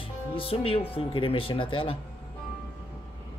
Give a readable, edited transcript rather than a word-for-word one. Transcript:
E sumiu. Fui querer mexer na tela.